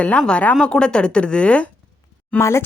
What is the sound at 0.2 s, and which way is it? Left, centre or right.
A woman's voice, centre.